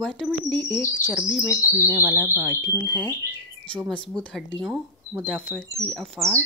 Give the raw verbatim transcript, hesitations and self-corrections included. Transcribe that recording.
Vitamin D एक चर्बी में घुलने वाला विटामिन है जो मजबूत हड्डियों, मुदाफ़ती अफ़आल।